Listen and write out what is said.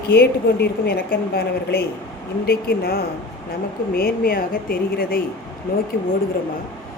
கேட்டுக்கொண்டிருக்கும் எனக்கன்பானவர்களே, இன்றைக்கு நாம் நமக்கு மேன்மையாக தெரிகிறதை நோக்கி ஓடுகிறோமா?